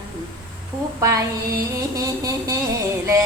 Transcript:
ผู้ไปแล